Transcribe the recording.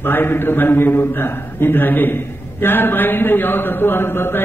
ಬಾಯಿ ಬಿಟ್ಟರೆ ಬಂಗೇರು ಅಂತ ಇದ್ದ ಹಾಗೆ ಯಾರ ಬಾಯಿಯಿಂದ ಯಾವ ತಪ್ಪು ಹೊರಗೆ ಬರ್ತಾ.